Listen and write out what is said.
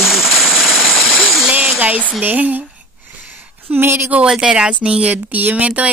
ले गाइस ले, मेरे को बोलता है राज नहीं करती है, मैं तो।